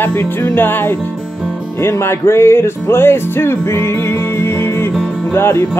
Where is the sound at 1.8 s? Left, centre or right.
Left.